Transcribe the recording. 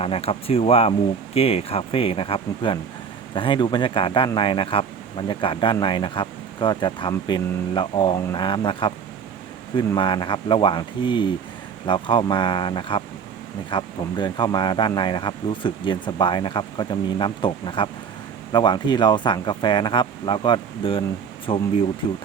นะครับ ชื่อว่ามูเก้คาเฟ่นะครับเพื่อนๆจะให้ดูบรรยากาศด้านในนะครับ บรรยากาศด้านในนะครับ ก็จะทำเป็นละอองน้ำนะครับ ขึ้นมานะครับ ระหว่างที่เราเข้ามานะครับ นี่ครับ ผมเดินเข้ามาด้านในนะครับ รู้สึกเย็นสบายนะครับ ก็จะมีน้ำตกนะครับ ระหว่างที่เราสั่งกาแฟนะครับ เราก็เดินชมวิวทิว